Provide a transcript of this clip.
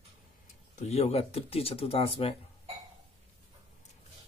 तो ये होगा तृतीय चतुर्थांश में।